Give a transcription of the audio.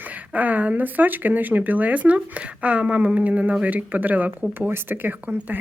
Носочки, нижню білизну. Мама мені на Новий рік подарила купу ось таких контейнерів.